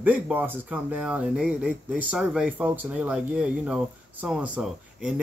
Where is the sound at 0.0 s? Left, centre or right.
Centre.